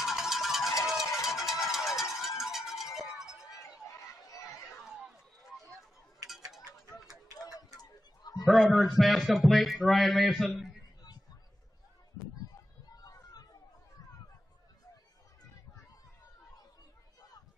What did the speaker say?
Hurlbert's pass complete to Ryan Mason.